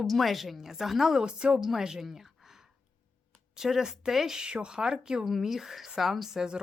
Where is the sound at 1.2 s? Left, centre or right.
Centre.